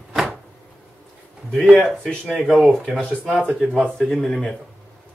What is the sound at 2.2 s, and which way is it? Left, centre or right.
Speech, centre.